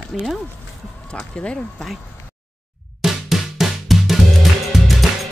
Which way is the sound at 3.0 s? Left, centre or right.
Centre.